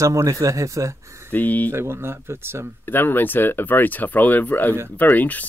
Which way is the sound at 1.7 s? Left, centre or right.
Right.